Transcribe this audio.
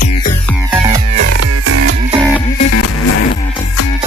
(no speech)